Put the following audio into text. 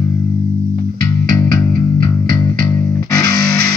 (no speech)